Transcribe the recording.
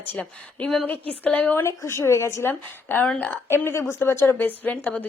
ছিলাম। রিমি আমাকে কিস করলে আমি অনেক খুশি হয়ে গেছিলাম, কারণ এমনিতেই বুঝতে পারছো ওরা বেস্ট ফ্রেন্ড। তারপর।